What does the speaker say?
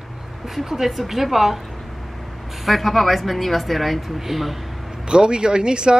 Wofür kommt jetzt so Glibber? Bei Papa weiß man nie, was der reintut, immer. Brauche ich euch nicht sagen.